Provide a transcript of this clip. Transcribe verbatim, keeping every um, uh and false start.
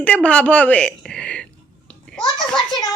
ভাব হবে। ও তো পারছে না।